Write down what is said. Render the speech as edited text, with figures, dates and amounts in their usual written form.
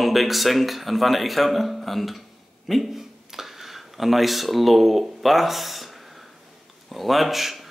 One big sink and vanity counter, and me. A nice low bath, little ledge.